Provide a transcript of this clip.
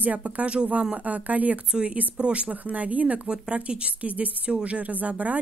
Я покажу вам коллекцию из прошлых новинок. Вот практически здесь все уже разобрали.